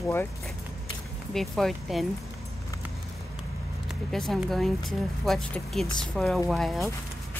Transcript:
Work before 10 because I'm going to watch the kids for a while.